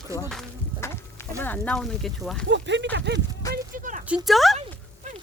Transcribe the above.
좋아. 엄마는 안 나오는 게 좋아. 오, 뱀이다, 뱀. 빨리 찍어라. 진짜?